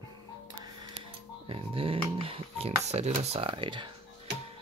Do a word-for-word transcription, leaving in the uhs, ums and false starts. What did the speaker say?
And then you can set it aside.